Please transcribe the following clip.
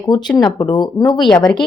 కూర్చున్నప్పుడు నువ్వు ఎవరికీ